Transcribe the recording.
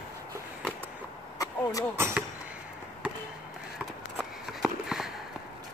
Oh no.